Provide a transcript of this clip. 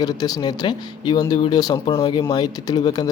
ಇರುತ್ತೆ ಸ್ನೇಹಿತರೆ. ಈ ಒಂದು ವಿಡಿಯೋ ಸಂಪೂರ್ಣವಾಗಿ ಮಾಹಿತಿ ತಿಳಿಬೇಕಂದ್ರೆ.